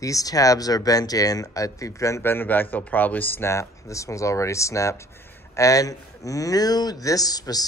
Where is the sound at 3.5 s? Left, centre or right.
Left.